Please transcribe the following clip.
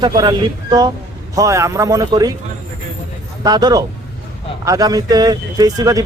করা লিপ্ত হয়, আমরা মনে করি তাদেরও আগামীতে ফেসিবাদী।